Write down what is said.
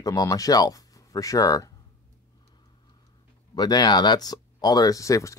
Them on my shelf, for sure. But yeah, that's all there is to say for